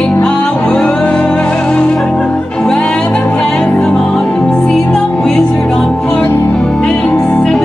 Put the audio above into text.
My word, grab a cat, come on, see the wizard on Park and